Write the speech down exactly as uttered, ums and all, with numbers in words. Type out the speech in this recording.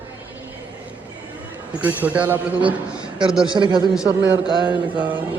इकडे छोट्या आला आपल्यासोबत. यार, दर्शन घ्यायचं विसरलं यार, काय का.